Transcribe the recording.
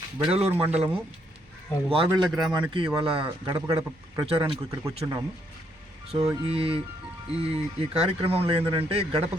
విడవలూరు మండలము వావిళ్ళ గ్రామానికి ఇవాళ గడప గడప ప్రచారానికి ఇక్కడికి వచ్చున్నాము. సో ఈ ఈ ఈ కార్యక్రమంలో ఏంటంటే గడప